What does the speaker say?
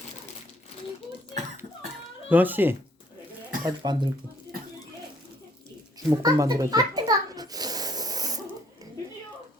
로아씨, 빨리 만들고. 주먹밥 만들어줘. 아, 뜨거.